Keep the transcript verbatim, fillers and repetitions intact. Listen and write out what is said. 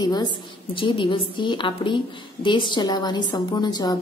દિવસ જે દિવસથી આપણી દેશ ચલાવવાની સંપૂર્ણ જવાબદારી.